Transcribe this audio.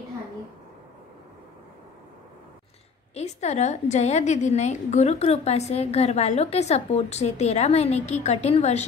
ठानी। इस तरह जया दीदी ने गुरु कृपा से घर वालों के सपोर्ट से 13 महीने की कठिन वर्ष।